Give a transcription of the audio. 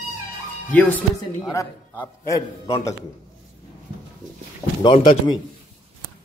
ये उसमें से नहीं है। आप don't touch me, don't touch me.